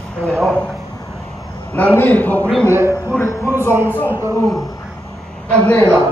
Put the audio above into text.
Nangni thawkrim leh phurrit phur zawng zawng te u, ka hnenah.